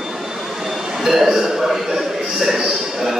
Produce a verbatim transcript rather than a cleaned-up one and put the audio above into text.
There is a particular exercise. Uh,